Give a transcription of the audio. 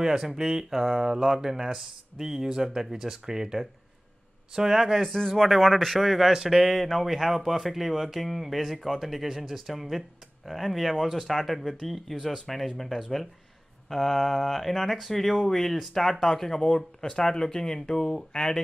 We are simply logged in as the user that we just created. So yeah guys, this is what I wanted to show you guys today. Now we have a perfectly working basic authentication system with, and we have also started with the users management as well. In our next video, we'll start talking about, start looking into adding